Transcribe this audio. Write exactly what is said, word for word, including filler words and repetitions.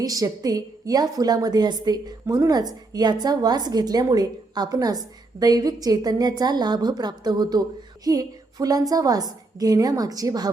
शक्ती या फुलामध्ये असते. म्हणूनच याचा वास घेतल्यामुळे आपणास दैविक चैतन्याचा लाभ प्राप्त होतो. ही फुलांचा वास घेण्यामागची भावना.